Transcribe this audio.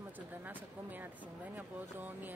Ζωντανά σε ακόμη ένα τι συμβαίνει από τον.